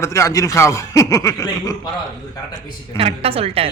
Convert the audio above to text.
5 நிமிஷம் ஆகும். இல்ல, இவரு பரவாயில்ல, இவரு கரெக்டா பேசிட்டாரு. கரெக்டா சொல்லிட்டாரு.